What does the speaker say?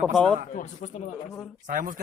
Por favor. Por supuesto, nada más. Sabemos que